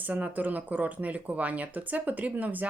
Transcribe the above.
Санаторно-курортне лікування, то це потрібно взяти.